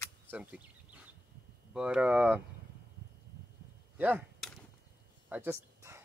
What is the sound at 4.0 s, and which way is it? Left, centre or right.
Speech, centre.